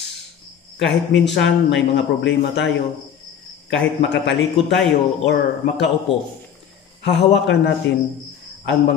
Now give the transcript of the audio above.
Kahit minsan may mga problema tayo, kahit makatalikod tayo or makaupo, hahawakan natin ang mga